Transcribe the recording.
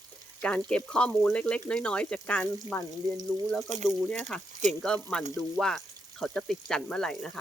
การเก็บข้อมูลเล็กๆ น้อยๆ จากการหมั่นเรียนรู้แล้วก็ดูเนี่ยค่ะ เก่งก็หมั่นดูว่าเขาจะติดจั่นเมื่อไหร่นะคะ